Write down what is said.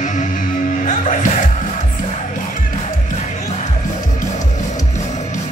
Everything I say won't mean anything left.